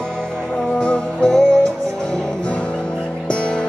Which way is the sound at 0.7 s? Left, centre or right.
Centre.